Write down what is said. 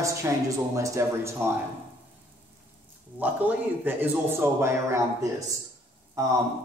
Changes almost every time. Luckily, there is also a way around this.